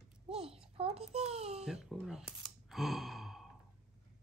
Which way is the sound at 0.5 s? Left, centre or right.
Centre.